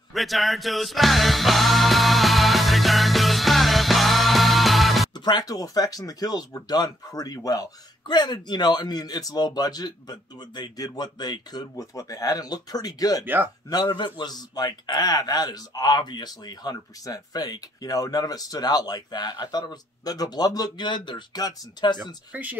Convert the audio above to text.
Return to Splatter Farm. Return to Splatter Farm. The practical effects and the kills were done pretty well. Granted, you know, I mean, it's low budget, but they did what they could with what they had and it looked pretty good. Yeah. None of it was like, ah, that is obviously 100% fake. You know, none of it stood out like that. I thought it was, the blood looked good. There's guts, intestines. Yep. Appreciate.